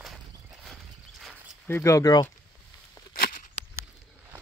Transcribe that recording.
Here you go, girl.